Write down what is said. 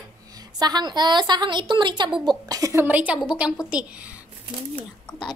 Sahang itu merica bubuk. Merica bubuk yang putih. Mana ya? Kok tak